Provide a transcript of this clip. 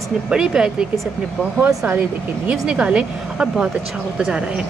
इसने बड़े प्यारे तरीके से अपने बहुत सारे देखिए लीव्स निकाले और बहुत अच्छा होता जा रहा है।